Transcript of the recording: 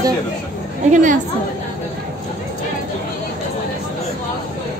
এখানে আসছে।